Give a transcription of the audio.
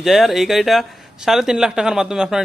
Desire, এই গাড়িটা 3.5 লাখ টাকার মাধ্যমে আপনারা।